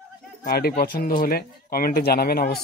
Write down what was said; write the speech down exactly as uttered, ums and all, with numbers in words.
পায়রাটি পছন্দ হলে কমেন্টে জানাবেন অবশ্যই।